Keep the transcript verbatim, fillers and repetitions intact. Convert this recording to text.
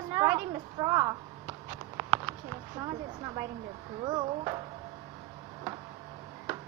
No. Biting the straw. Okay, as long as it's not biting the glue.